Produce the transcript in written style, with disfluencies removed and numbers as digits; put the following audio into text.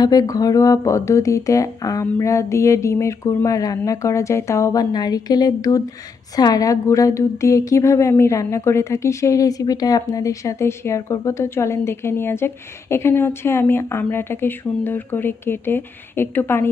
এভাবে ঘরোয়া পদ্ধতিতে আমড়া দিয়ে ডিমের কোরমা রান্না করা যায়, তাও আবার নারিকেলের দুধ ছাড়া গুঁড়া দুধ দিয়ে কিভাবে আমি রান্না করে থাকি সেই রেসিপিটাই আপনাদের সাথে শেয়ার করব। তো চলেন দেখে নেওয়া যাক। এখানে হচ্ছে আমি আমড়াটাকে সুন্দর করে কেটে একটু পানি